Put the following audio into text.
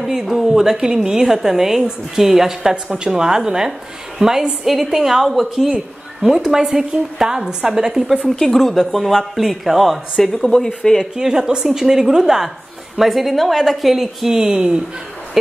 Daquele mirra também, que acho que tá descontinuado, né? Mas ele tem algo aqui muito mais requintado, sabe? É daquele perfume que gruda quando aplica. Ó, você viu que eu borrifei aqui, eu já tô sentindo ele grudar. Mas ele não é daquele que